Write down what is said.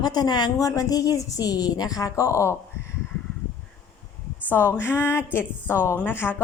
พัฒนางวดวันที่ 24 นะคะ ก็ออก 2572 นะคะ